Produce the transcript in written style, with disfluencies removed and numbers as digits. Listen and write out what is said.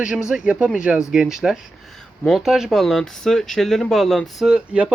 Montajımızı yapamayacağız gençler. Montaj bağlantısı, şeylerin bağlantısı.